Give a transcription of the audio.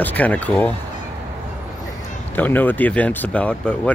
That's kind of cool. Don't know what the event's about, but what.